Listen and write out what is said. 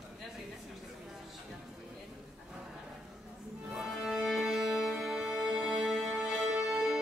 (no speech)